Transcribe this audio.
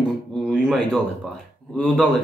Ima i dole par. Dole.